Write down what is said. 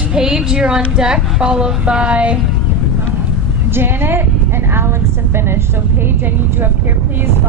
Paige, you're on deck, followed by Janet and Alex to finish. So Paige, I need you up here, please.